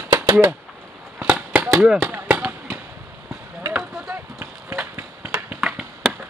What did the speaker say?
Oula. Oula. De l'autre côté.